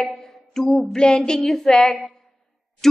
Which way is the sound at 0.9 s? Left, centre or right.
Centre.